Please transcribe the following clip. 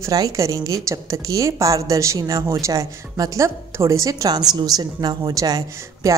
Fry करेंगे जब तक ये पारदर्शी ना हो जाए, मतलब थोड़े से ट्रांसलूसेंट ना हो जाए।